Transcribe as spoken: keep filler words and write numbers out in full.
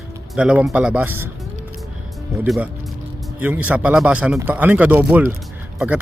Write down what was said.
Dalawang palabas. O, di ba? Yung isa palabas, ano, ano yung kadobol? Pagka